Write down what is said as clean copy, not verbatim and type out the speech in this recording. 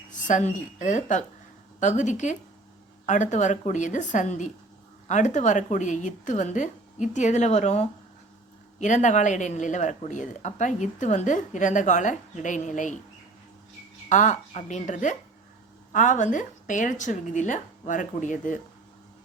சந்தி, அதாவது பகுதிக்கு அடுத்து வரக்கூடியது சந்தி. அடுத்து வரக்கூடிய இத்து வந்து, இத்து எதில் வரும்? இறந்த கால இடைநிலையில் வரக்கூடியது. அப்போ இத்து வந்து இறந்த கால இடைநிலை. ஆ அப்படின்றது ஆ வந்து பெயரெச்ச விகுதியில் வரக்கூடியது.